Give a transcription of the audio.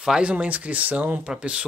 Faz uma inscrição para a pessoa.